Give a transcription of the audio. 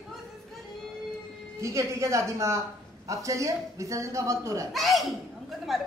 ठीक है दादी माँ, आप चलिए, विसर्जन का वक्त हो रहा है। नहीं, हमको तुम्हारे।